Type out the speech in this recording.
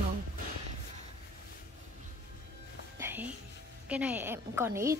Đấy, cái này em còn ít.